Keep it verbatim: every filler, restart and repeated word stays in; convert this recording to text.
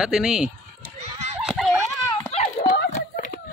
Ini.